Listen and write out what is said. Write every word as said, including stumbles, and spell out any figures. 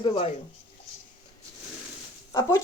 Вбиваю. А потім.